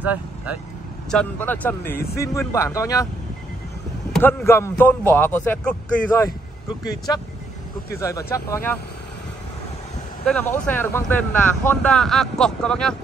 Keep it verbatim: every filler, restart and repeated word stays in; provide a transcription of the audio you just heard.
Đây, đấy, trần vẫn là trần nỉ zin nguyên bản các bác nhá. Thân gầm tôn vỏ của xe cực kỳ dày, cực kỳ chắc, cực kỳ dày và chắc các bác nhá. Đây là mẫu xe được mang tên là Honda Accord các bác nhá.